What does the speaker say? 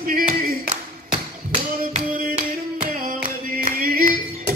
Me. I wanna put it in a melody.